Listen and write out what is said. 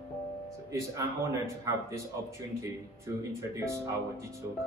So it's an honor to have this opportunity to introduce our digital.